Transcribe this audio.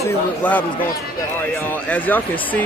See what happens going to. All right, y'all. As y'all can see,